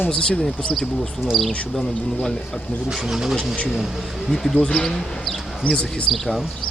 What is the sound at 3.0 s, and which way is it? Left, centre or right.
Speech, centre.